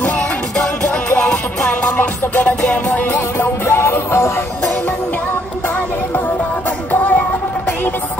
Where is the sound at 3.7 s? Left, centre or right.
Left.